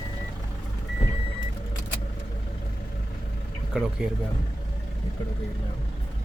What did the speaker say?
ఇక్కడ ఒక air bag, ఇక్కడ ఒక ఎయిర్ బ్యాగ్.